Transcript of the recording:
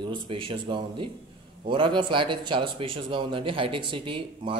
స్పేషియస్గా ఉంది. ఓవరాల్గా ఫ్లాట్ అయితే చాలా స్పేషియస్గా ఉందండి. Hitech city.